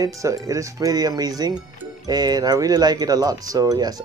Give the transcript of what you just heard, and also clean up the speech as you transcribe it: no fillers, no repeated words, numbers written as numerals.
So it is pretty amazing and I really like it a lot. So yes,